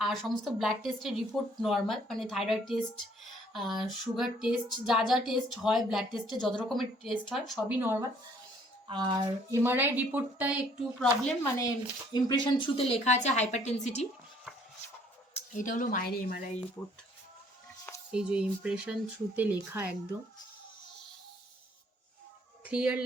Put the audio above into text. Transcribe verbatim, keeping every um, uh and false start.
আর সমস্ত ব্লাড টেস্টের report normal, মানে thyroid test, sugar test, যা যা টেস্ট হয় ব্লাড টেস্টে, যত রকমের টেস্ট হয় সবই নর্মাল। আর এমআরআই রিপোর্টটায় একটু প্রবলেম, মানে ইমপ্রেশন থ্রুতে লেখা আছে হাইপারটেনসিটি। এটা হলো মায়ের এমআরআই রিপোর্ট, এই যে ইমপ্রেশন থ্রুতে লেখা একদম ক্লিয়ার।